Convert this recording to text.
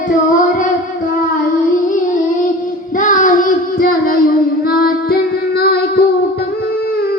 ചോരക്കായി ദാഹിച്ചലയുന്ന ചെന്നായ്ക്കൂട്ടം.